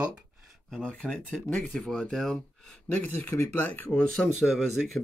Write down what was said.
Up, and I connect it negative wire down. Negative can be black, or on some servos it can